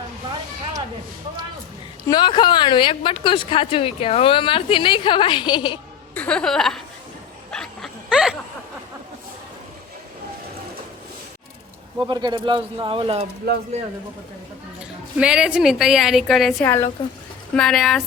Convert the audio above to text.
ન ખવાણું, એક બટકું જ ખાધું કે હવે મારથી નહીં ખવાય. વાહ. બપોર કડે બ્લાઉઝ ઓલા બ્લાઉઝ લઈ આવજો બપોર કડે. મેરેજની તૈયારી કરે છે આ લોકો. મારે આ.